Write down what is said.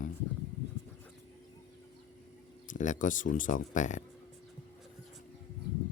และก็ 028